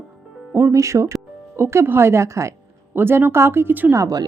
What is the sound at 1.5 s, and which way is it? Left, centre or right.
Speech, right.